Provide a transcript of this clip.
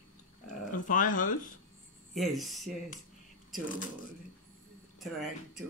A fire hose? Yes, to trying to.